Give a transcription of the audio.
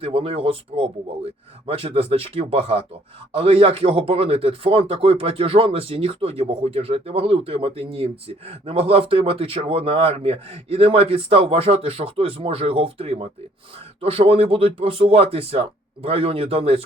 Вони його спробували. Бачите, значків багато. Але як його боронити? Фронт такої протяженності ніхто не мог удержати. Не могли втримати німці, не могла втримати Червона армія. І немає підстав вважати, що хтось зможе його втримати. То, що вони будуть просуватися в районі Донецьку.